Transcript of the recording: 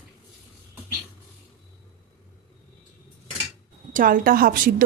চালটা হাফ সিদ্ধ।